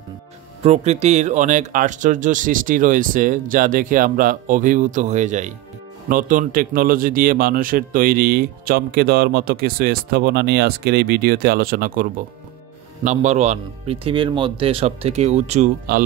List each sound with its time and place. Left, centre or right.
0.6 s a man's voice: right